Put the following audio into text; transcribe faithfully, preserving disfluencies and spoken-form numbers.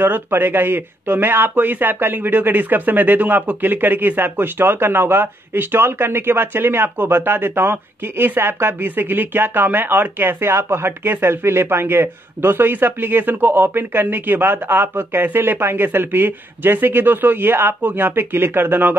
जरूरत पड़ेगा ही। तो मैं आपको इस ऐप का लिंक वीडियो के डिस्क्रिप्शन में दे दूंगा, आपको क्लिक करके इस ऐप को इंस्टॉल करना होगा। इंस्टॉल करने के बाद चलिए मैं आपको बता देता हूं कि इस ऐप का बेसिकली क्या काम है और कैसे आप हटके सेल्फी ले पाएंगे। दोस्तों इस एप्लीकेशन को ओपन करने के बाद आप कैसे ले पाएंगे सेल्फी, जैसे कि दोस्तों ये आपको यहाँ पे क्लिक कर देना होगा।